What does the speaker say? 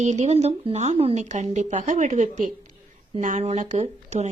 இருந்தும் நான் உன்னை கண்டிப்பாக விடுவிப்பேன். நான் உனக்கு துணை.